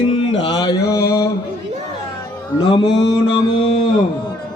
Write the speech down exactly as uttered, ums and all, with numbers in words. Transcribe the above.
গোবিন্দায় নমো নমো।